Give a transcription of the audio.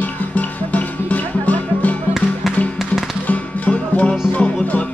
文化素文。